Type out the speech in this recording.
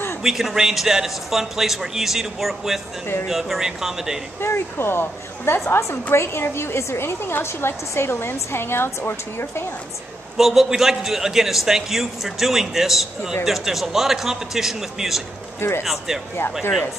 We can arrange that. It's a fun place. We're easy to work with and very accommodating. Very cool. Well, that's awesome. Great interview. Is there anything else you'd like to say to Lynn's Hangouts or to your fans? Well, what we'd like to do, again, is thank you for doing this. There's a lot of competition with music out there. Yeah, there is.